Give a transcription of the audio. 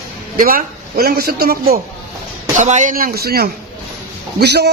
Di ba? Walang gusto tumakbo. Sa bayan lang gusto nyo. Gusto ko.